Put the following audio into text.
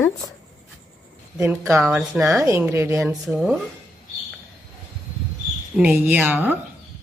దీనికి కావాల్సిన ఇంగ్రీడియంట్స్ నెయ్యి.